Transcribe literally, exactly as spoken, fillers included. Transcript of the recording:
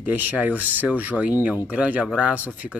Deixa aí o seu joinha. Um grande abraço, fica